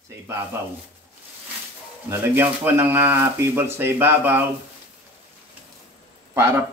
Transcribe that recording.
Sa ibabaw. Nalagyan ko ng pebbles sa ibabaw para